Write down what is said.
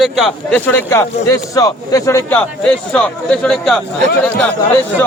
টাকা, 150 টাকা, 150, 150 টাকা, 150, 150 টাকা, 150 টাকা, 150।